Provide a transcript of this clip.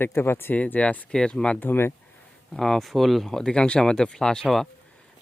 দেখতে পাচ্ছি যে আজকের মাধ্যমে ফুল অধিকাংশ আমাদের ফ্লাশ হওয়া।